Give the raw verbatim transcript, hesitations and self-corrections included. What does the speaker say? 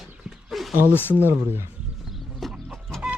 Alışsınlar buraya.